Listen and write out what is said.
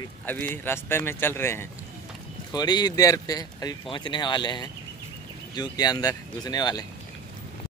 अभी रास्ते में चल रहे हैं, थोड़ी ही देर पे अभी पहुंचने वाले हैं, जू के अंदर घुसने वाले हैं।